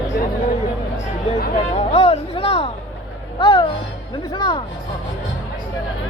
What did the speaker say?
ಓ ನಂದೀಶಣ್ಣ, ಓ ನಂದೀಶಣ್ಣ.